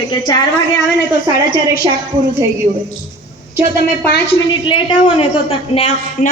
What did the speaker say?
કે 4 વાગે આવે ને તો 4:30એ શાક પૂરું થઈ ગયું હોય. જો તમે 5 મિનિટ લેટ આવો ને તો.